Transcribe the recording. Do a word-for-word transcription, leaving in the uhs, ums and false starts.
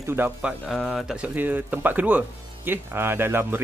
Itu dapat uh, tak silap saya tempat kedua. Okey, uh, dalam.